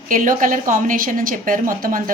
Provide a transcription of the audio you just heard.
Yellow colour combination అని చెప్పారు మొత్తం అంతా.